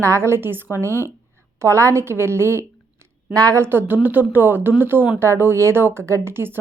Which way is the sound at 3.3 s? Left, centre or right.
Right.